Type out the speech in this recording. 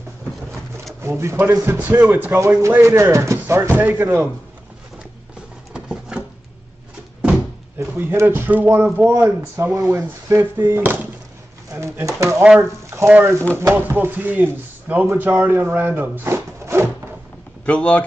We'll be put into 2. It's going later. Start taking them. If we hit a true 1 of 1, someone wins 50. And if there are cards with multiple teams, no majority on randoms. Good luck.